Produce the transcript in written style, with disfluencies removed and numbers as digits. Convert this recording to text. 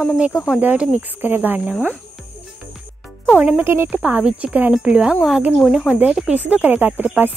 මම මේක හොඳට මික්ස් කරගන්නවා. ඕනම කෙනෙක්ට පාවිච්චි කරන්න පුළුවන්. ඔයාගේ මූණ හොඳට පිරිසිදු කරගත්තට පස්සේ.